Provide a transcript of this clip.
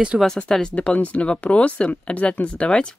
Если у вас остались дополнительные вопросы, обязательно задавайте.